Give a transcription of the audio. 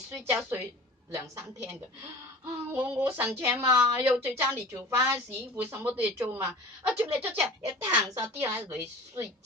睡覺睡兩三天的。啊，我省錢嘛，又在家裏煮飯、洗衣服，什麼都要做嘛。啊，做嚟做去，要躺上地下嚟睡。